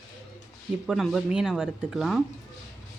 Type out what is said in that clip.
இப்போ நம்ம மீனை வறுத்துக்கலாம்.